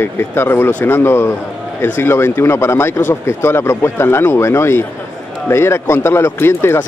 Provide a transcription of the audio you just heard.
Que está revolucionando el siglo XXI para Microsoft, que es toda la propuesta en la nube, ¿no? Y la idea era contarle a los clientes, así.